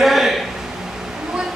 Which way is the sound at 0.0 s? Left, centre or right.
Centre.